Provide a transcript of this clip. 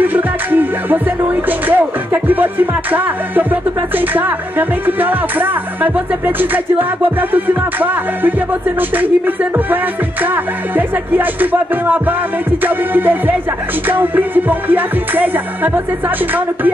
Livro daqui, você não entendeu que aqui vou te matar. Tô pronto pra aceitar, minha mente pra lavrar. Mas você precisa de água pra tu se lavar, porque você não tem rima e você não vai aceitar. Deixa que a chuva vem lavar a mente de alguém que deseja. Então um brinde bom que assim seja. Mas você sabe, mano, que